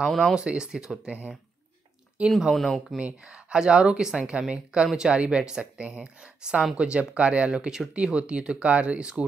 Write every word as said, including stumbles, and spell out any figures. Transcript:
भावनाओं से स्थित होते हैं। इन भवनों में हजारों की संख्या में कर्मचारी बैठ सकते हैं। शाम को जब कार्यालयों की छुट्टी होती है तो कार, स्कूटर।